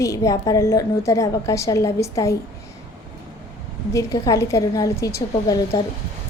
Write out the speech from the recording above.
వ్యాపారంలో నూతన అవకాశాలు లభిస్తాయి. దీర్ఘకాలిక రుణాలు తీర్చుకోగలుగుతారు.